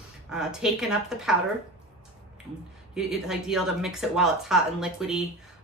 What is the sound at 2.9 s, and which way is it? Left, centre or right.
A woman's voice, centre.